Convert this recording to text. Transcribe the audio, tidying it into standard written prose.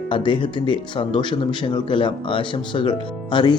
അദ്ദേഹത്തിന്റെ സന്തോഷ നിമിഷങ്ങൾക്കെല്ലാം ആശംസകൾ.